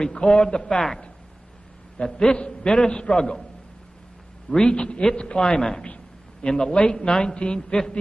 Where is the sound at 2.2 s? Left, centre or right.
Left.